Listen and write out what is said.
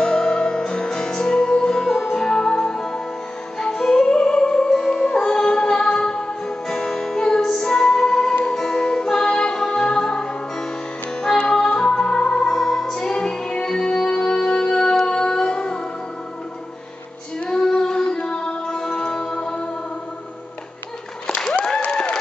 To know I feel alive. You saved my heart. I wanted you to know.